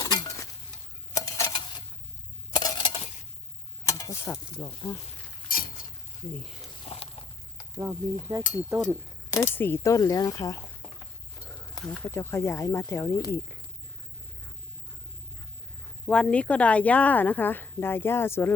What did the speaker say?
เราก็สับดอกอ่ะ นี่ เรามีได้กี่ต้น ได้สี่ต้นแล้วนะคะ แล้วก็จะขยายมาแถวนี้อีก วันนี้ก็ดายหญ้านะคะ ดายหญ้าสวน